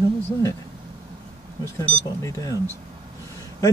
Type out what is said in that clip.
How's that? Let's go to Botany Downs.